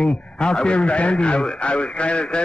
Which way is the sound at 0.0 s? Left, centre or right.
Centre.